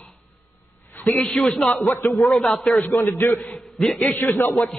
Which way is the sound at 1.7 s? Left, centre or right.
Centre.